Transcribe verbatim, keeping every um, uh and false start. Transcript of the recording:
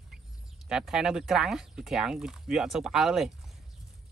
កែបខែហ្នឹងវាក្រាំងវាក្រាំងវាអត់សូវផ្អើលទេ។